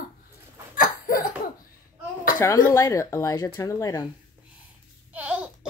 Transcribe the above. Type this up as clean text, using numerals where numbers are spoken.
Turn on the light, Elijah. Turn the light on.